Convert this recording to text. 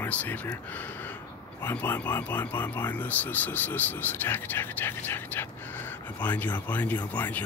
My Savior. Bind, bind, bind, bind, bind, bind. Loose, loose, loose, loose, loose. Attack, attack, attack, attack, attack. I bind you, I bind you, I bind you.